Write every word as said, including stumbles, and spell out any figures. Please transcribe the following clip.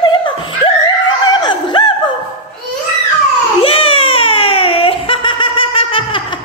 يلا يلا يلا، برافو. ياي.